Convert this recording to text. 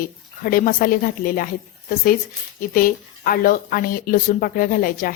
खडे मसाले घातलेले आहेत. तसेच इथे आलं आणि लसूण पाकळ्या घालायच्या.